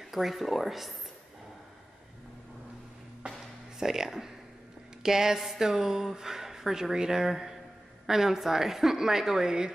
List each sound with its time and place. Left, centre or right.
0.0 s speech: centre
3.2 s music: right
3.8 s speech: centre